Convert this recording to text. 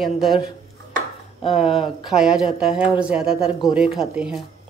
अंदर खाया जाता है और ज़्यादातर गोरे खाते हैं।